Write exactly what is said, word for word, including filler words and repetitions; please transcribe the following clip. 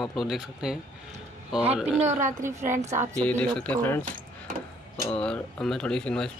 आप लोग देख सकते हैं। और हैप्पी नवरात्रि फ्रेंड्स, आप ये देख सकते हैं फ्रेंड्स। और अब मैं थोड़ी सी नॉइस।